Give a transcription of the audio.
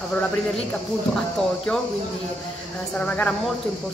Avrò la Premier League appunto a Tokyo, quindi sarà una gara molto importante.